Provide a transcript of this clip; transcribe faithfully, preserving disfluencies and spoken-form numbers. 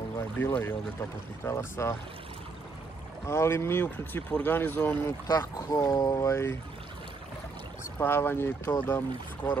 Ovaj, bilo je i ovde toplotnih talasa, ali mi u principu organizujemo tako ovaj, spavanje i to da skoro.